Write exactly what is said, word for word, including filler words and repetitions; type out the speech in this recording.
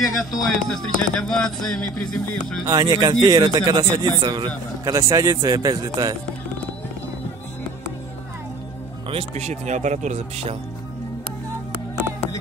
Готовимся встречать овациями приземлившуюся. А, не, конвейер это когда садится уже. Когда сядется и опять взлетает. А видишь, пищит, у него аппаратура запищала.